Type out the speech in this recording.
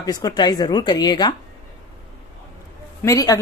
आप इसको ट्राई ज़रूर करिएगा। मेरी।